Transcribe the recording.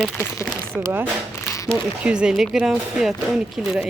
Fıstıklısı var. Bu 250 gram, fiyatı 12 lira.